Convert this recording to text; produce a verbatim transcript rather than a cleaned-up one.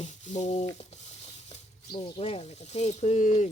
โบก โบกแล้วแล้วก็เทพื้น.